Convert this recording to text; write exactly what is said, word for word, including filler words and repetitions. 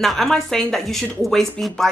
Now, am I saying that you should always be